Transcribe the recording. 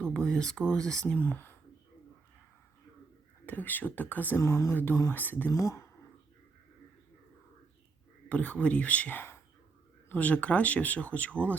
Обов'язково засніму. Так що така зима, ми вдома сидимо, прихворівши. Вже краще, вже хоч голос.